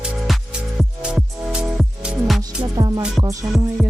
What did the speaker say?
মশলাটা আমার কষানো হয়ে গেছে।